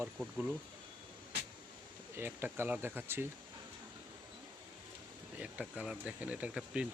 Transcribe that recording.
ওভারকোটগুলো একটা কালার দেখাচ্ছি, একটা কালার দেখেন, এটা একটা প্রিন্ট।